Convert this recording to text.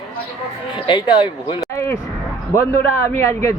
এইটা ওই ভুল। বন্ধুরা, আমি আজকে।